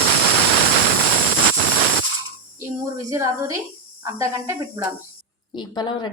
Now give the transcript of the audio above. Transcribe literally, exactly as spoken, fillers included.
ಈ ಮೂರು ವಿಸಿಲ್ ಆದವು ರೀ, ಅರ್ಧ ಗಂಟೆ ಬಿಟ್ಬಿಡಮ್ರಿ. ಈಗ ಪಲಾವ್ ರೆಡಿ.